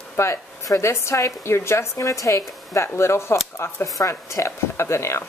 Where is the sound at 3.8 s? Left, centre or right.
Left.